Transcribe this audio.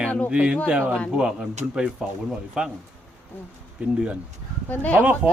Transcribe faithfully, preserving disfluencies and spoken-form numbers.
นรก ที่เห็นแต่ ไปทั่วสวรรค์ อันพวกอันเพิ่นไปเฝ้าเพิ่นบอกให้ฟัง อืม เป็นเดือน เพิ่นได้ เขามาขอ